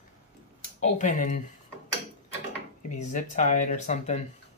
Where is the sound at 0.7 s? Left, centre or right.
Left.